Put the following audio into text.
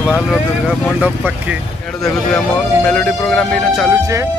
ବାହାଲର ଦୁର୍ଗା ମଣ୍ଡପ ପାଖେ। ଇଆଡ଼େ ଦେଖୁଥିବେ, ଆମର ମେଲୋଡି ପ୍ରୋଗ୍ରାମ ବି ଇନ ଚାଲୁଛେ।